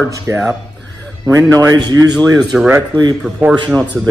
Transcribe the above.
Gap. Wind noise usually is directly proportional to the